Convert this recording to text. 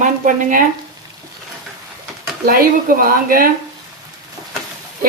Comment பண்ணுங்க, லைவுக்கு வாங்க.